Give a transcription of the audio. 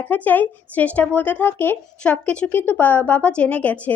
দেখা যায় শ্রেষ্ঠা বলতে থাকে, সবকিছু কিন্তু বাবা জেনে গেছে।